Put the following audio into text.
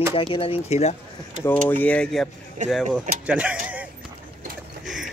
क्या खेला नहीं खेला, तो ये है कि अब जो है वो चल।